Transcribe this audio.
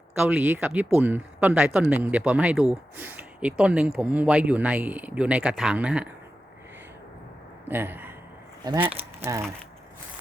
เกาหลีกับญี่ปุ่นต้นใดต้นหนึ่ง เดี๋ยวผมให้ดู อีกต้นหนึ่งผมไว้อยู่ในกระถางนะฮะ เห็นไหมฮะ